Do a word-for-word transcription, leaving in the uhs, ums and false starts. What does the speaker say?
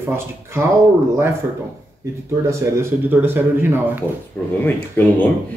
Prefácio de Carl Lafferton, editor da série. Deve ser o editor da série original, né? Pode, provavelmente, pelo nome.